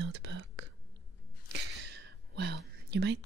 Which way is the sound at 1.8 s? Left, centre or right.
Right.